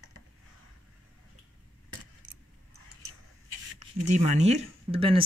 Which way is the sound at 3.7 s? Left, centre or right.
Centre.